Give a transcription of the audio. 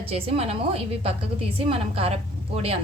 వచ్చేసి మనము ఇవి పక్కకు తీసి మనం కారపొడి.